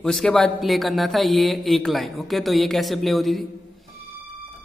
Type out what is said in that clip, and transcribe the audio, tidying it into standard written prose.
उसके बाद प्ले करना था ये एक लाइन। ओके, तो ये कैसे प्ले होती थी?